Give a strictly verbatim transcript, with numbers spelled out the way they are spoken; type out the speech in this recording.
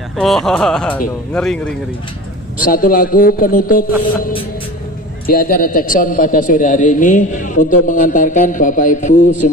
Oh, aduh, ngeri ngeri ngeri. Satu lagu penutup di acara Cek Sound pada sore hari ini untuk mengantarkan Bapak Ibu semua.